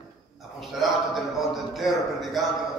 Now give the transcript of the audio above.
Apostolato del mondo intero predicando.